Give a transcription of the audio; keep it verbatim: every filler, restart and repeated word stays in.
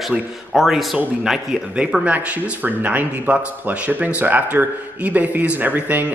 Actually already sold the Nike VaporMax shoes for ninety bucks plus shipping. So after eBay fees and everything,